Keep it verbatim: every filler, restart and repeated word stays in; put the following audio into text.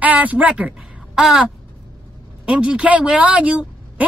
Ass record. Uh, M G K, where are you?